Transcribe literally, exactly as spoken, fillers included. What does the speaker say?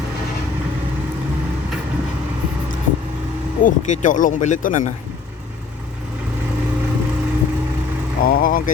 โอ้แกเจาะลงไปลึกต้นนั้นนะ อ๋อแก